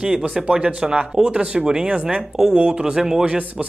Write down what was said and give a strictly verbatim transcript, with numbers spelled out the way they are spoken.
Aqui você pode adicionar outras figurinhas, né? Ou outros emojis. Você